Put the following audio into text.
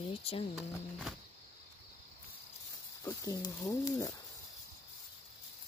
Chẳng có tiền hú nữa.